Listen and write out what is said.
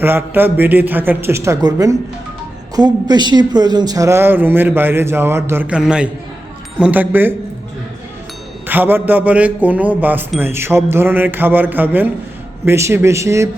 রাতটা বেডে থাকার চেষ্টা করবেন। খুব বেশি প্রয়োজন ছাড়া রুমের বাইরে যাওয়ার দরকার নাই, মন থাকবে? খাবার দাবারে কোনো বাস নাই, সব ধরনের খাবার খাবেন, বেশি বেশি।